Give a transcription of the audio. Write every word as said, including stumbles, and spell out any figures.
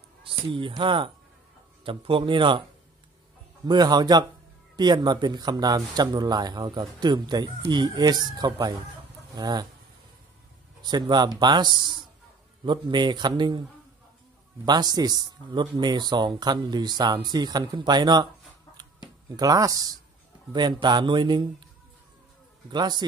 ສີ່ ຫ້າ ຈຳພວກນີ້ເນາະ ເມື່ອເຮົາຢາກປ່ຽນມາເປັນຄຳນາມຈຳນວນຫຼາຍ ເຮົາກໍຕື່ມແຕ່ es ເຂົ້າໄປ ອ່າ ເຊັ່ນວ່າ bus ລົດເມຄັນໜຶ່ງ buses ລົດເມສອງຄັນຫຼືສາມສີ່ຄັນຂຶ້ນໄປເນາະ glass ແວ່ນຕາໜ່ວຍໜຶ່ງ glasses.